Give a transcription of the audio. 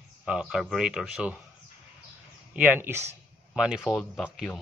carburetor. So yan is manifold vacuum.